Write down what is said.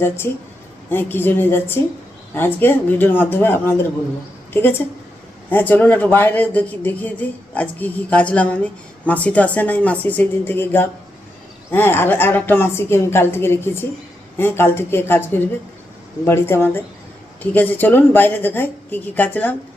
যাচ্ছি, হ্যাঁ, কী জন্য যাচ্ছি আজকে ভিডিওর মাধ্যমে আপনাদের বলবো, ঠিক আছে? হ্যাঁ, চলুন একটু বাইরে দেখিয়ে দিই আজ কী কী কাচলাম আমি। মাসি তো আসে নাই, মাসি সেই দিন থেকে গাব। হ্যাঁ, আর একটা মাসিকে আমি কাল থেকে রেখেছি, হ্যাঁ, কাল থেকে কাজ করবে বাড়িতে আমাদের, ঠিক আছে? চলুন বাইরে দেখাই কী কী কাচলাম।